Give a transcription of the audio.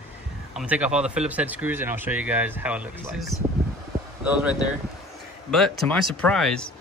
I'm gonna take off all the Phillips head screws and I'll show you guys how it looks like. Those right there. But to my surprise,